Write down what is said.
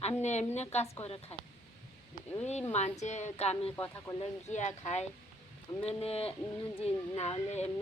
আমি এমনি কাজ করে খাই, ওই মানছে কামে কথা করলে গিয়া খাই, মানে না হলে এমনি।